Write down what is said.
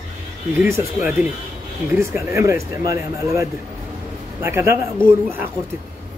Ingiriisa isku aadinay, Ingiriiska Alcimra isticmaalay ama Alabaadir. Laakiin haddaad aqoonin waxaa qortid.